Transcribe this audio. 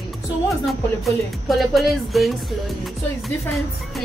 So what's now pole pole? Pole pole is going slowly. So it's different.